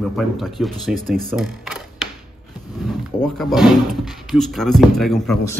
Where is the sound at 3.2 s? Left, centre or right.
Centre.